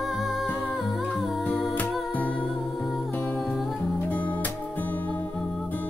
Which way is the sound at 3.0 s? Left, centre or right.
Left.